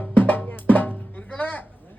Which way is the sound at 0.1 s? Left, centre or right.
Left.